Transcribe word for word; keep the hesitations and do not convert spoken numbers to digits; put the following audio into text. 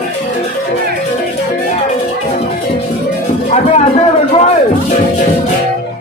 Ase, ase, boy.